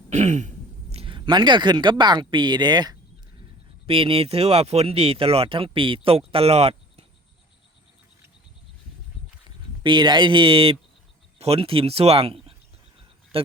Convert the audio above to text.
มันก็ขึ้นกับบางปีเด้ ปีนี้ถือว่าฝนดีตลอดทั้งปี ตกตลอด ปีใดที่ฝนถิ่มช่วง ตั้ง